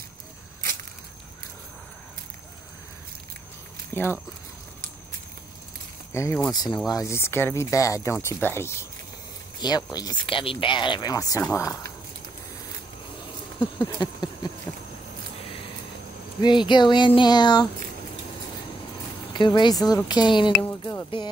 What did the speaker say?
Yep. Every once in a while, you just gotta be bad, don't you, buddy? Yep, we just gotta be bad every once in a while. Ready to go in now? Go raise a little Cain and then we'll go to bed.